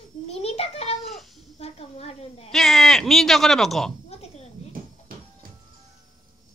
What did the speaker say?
ミニ宝箱もあるんだよ。ミニ宝箱。持ってくるね。